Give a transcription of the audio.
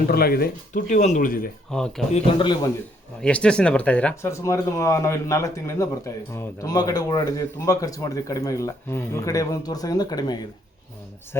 Control ಆಗಿದೆ. ತುಟಿ ಒಂದು ಉಳಿದಿದೆ. ಇದು ಕಂಟ್ರೋಲಿಗೆ ಬಂದಿದೆ. ಎಷ್ಟು ದಿವಸದಿಂದ ಬರ್ತಾ ಇದ್ದೀರಾ? ಸರ್, ಸುಮಾರು ಇದು ನಾವಿಲ್ಲಿ 4 ತಿಂಗಳಿಂದ ಬರ್ತಾ ಇದೀವಿ. ತುಂಬಾ ಕಡೆ ಓಡಾಡಿದ್ವಿ, ತುಂಬಾ ಖರ್ಚು ಮಾಡಿದ್ವಿ, ಕಡಿಮೆ ಆಗಿಲ್ಲ. ಇವ್ರ ಕಡೆ ಬಂದು ತೋರ್ಸೋದ್ರಿಂದ ಕಡಿಮೆ ಆಗಿದೆ. ಹೌದಾ ಸರಿ.